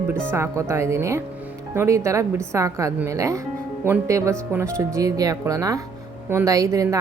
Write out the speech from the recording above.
ಬಿಡಿಸಿ ಹಾಕೋತಾ ಇದ್ದೀನಿ. ನೋಡಿ, ಈ ಥರ ಬಿಡಿಸಿ ಹಾಕಾದ್ಮೇಲೆ 1 ಟೇಬಲ್ ಸ್ಪೂನಷ್ಟು ಜೀರಿಗೆ ಹಾಕ್ಕೊಳ್ಳೋಣ. ಒಂದು 5ರಿಂದ